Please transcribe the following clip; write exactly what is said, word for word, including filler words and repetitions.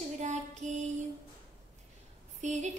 चुरा के यूं फिर।